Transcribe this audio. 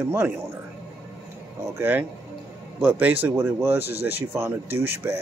Money on her. Okay? But basically what it was is that she found a douchebag.